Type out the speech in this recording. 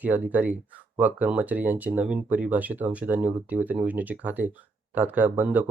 अधिकारी वा कर्मचारी यांचे नवीन परिभाषित अंशदान निवृत्तीवेतन योजनेचे खाते तात्काळ बंद.